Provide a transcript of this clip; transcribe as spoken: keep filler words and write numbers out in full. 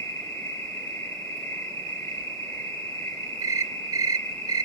(no speech)